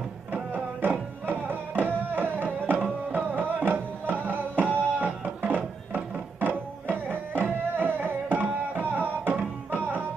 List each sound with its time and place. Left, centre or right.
0.3 s music: right